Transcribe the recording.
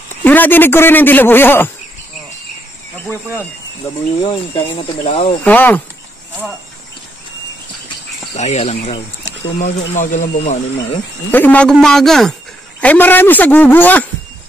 Yung nadinig ko rin hindi labuyo. Labuyo po yun. Labuyo yun, kanina tumilaw. Oo. Kaya lang raw. So umaga-umaga lang bumanin na yun. Ay, umaga-umaga. Ay, marami sa gugo ah.